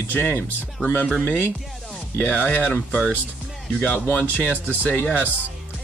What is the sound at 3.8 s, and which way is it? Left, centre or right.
Speech, left.